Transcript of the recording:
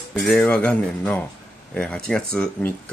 令和元年の8月3日。